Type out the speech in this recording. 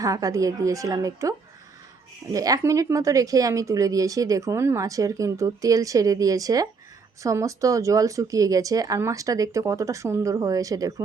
ঢাকা দিয়ে দিয়েছিলাম একটু। 1 মিনিট মতো রেখেই আমি তুলে দিয়েছি। দেখুন মাছের কিন্তু তেল ছেড়ে দিয়েছে, সমস্ত জল শুকিয়ে গেছে, আর মাছটা দেখতে কতটা সুন্দর হয়েছে দেখুন।